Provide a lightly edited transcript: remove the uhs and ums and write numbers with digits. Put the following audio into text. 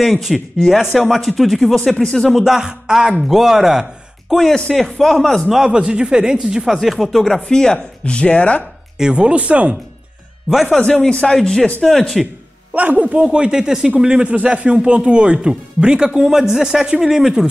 E essa é uma atitude que você precisa mudar agora. Conhecer formas novas e diferentes de fazer fotografia gera evolução. Vai fazer um ensaio de gestante? Larga um pouco 85mm f1.8, brinca com uma 17mm.